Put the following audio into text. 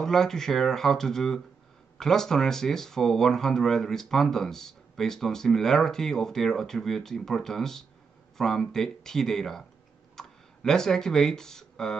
Would like to share how to do cluster analysis for 100 respondents based on similarity of their attribute importance from tdata. Let's activate